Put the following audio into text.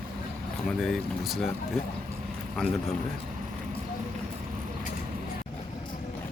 আমাদের এই বসিলাতে আনলোড হবে।